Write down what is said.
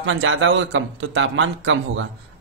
ज़्यादा होगा कम, तो तापमान कम होगा।